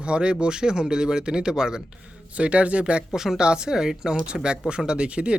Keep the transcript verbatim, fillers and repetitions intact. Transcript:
ঘরে বসে হোম ডেলিভারিতে নিতে পারবেন। সো এটার যে ব্যাক পোর্শনটা আছে, রাইট now হচ্ছে ব্যাক পোর্শনটা দেখিয়ে দিই।